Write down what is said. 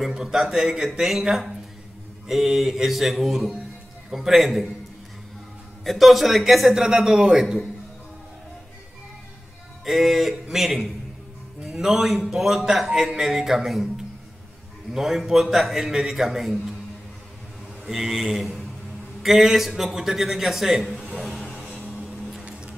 Lo importante es que tenga el seguro. ¿Comprenden? Entonces, ¿de qué se trata todo esto? Miren, no importa el medicamento. No importa el medicamento. ¿Qué es lo que usted tiene que hacer?